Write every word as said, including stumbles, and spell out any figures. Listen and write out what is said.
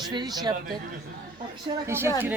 Alışveriş yaptık. Teşekkür.